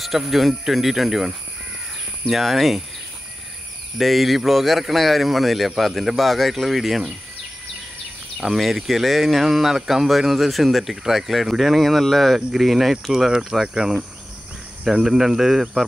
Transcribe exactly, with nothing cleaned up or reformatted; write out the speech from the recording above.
First of June twenty twenty one. ഞാനേ daily blog ഇറക്കണ കാര്യം പറഞ്ഞില്ലേ, അപ്പോൾ അതിന്റെ ഭാഗമായിട്ടുള്ള വീഡിയോ ആണ്. അമേരിക്കയിൽ ഞാൻ നടക്കാൻ പോയിരുന്നത് സിന്തറ്റിക് ട്രാക്കിലായിരുന്നു. ഇവിടെയാണെങ്കിൽ നല്ല ഗ്രീനായിട്ടുള്ള ട്രാക്കാണ്. രണ്ടും രണ്ട്.